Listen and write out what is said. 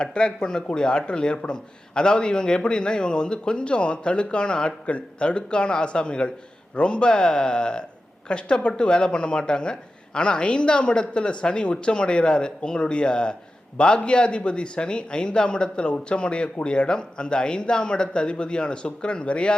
Attract பண்ணக்கூடிய ஆற்றல் ஏற்படும். அதாவது இவங்க எப்படின்னா, இவங்க வந்து கொஞ்சம் தழுக்கான ஆட்கள், தடுக்கான ஆசாமிகள், ரொம்ப கஷ்டப்பட்டு வேலை பண்ண மாட்டாங்க. ஆனால் 5ஆம் இடத்துல சனி உச்சமடைகிறாரு. உங்களுடைய பாக்யாதிபதி சனி 5ஆம் இடத்துல உச்சமடையக்கூடிய இடம். அந்த 5ஆம் இடத்து அதிபதியான சுக்கிரன் விரையா.